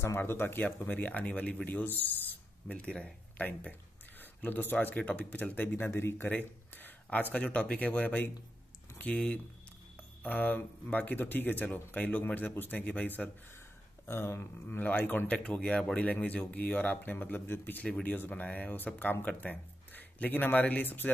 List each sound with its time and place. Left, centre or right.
0.0 s a sound: left
0.8 s speech: left
2.8 s speech: centre
4.2 s speech: left
14.0 s a sound: left
15.2 s speech: centre; by 21.1 s left